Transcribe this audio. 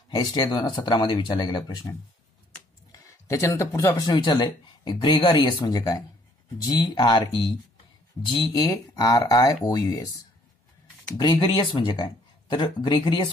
STI 2017मध्ये विचारला गेला प्रश्न. त्याच्यानंतर पुढचा प्रश्न विचारलाय, ग्रेगारियस म्हणजे काय? GREGARIOUS, gregarious म्हणजे काय? तर ग्रेगरियस.